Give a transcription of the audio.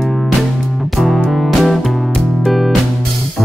(no speech)